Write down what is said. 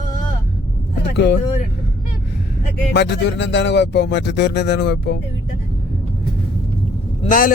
മറ്റത്തൂരിന് എന്താണ് കുഴപ്പം? മറ്റത്തൂരിന് എന്താണ് കുഴപ്പം? എന്നാലും.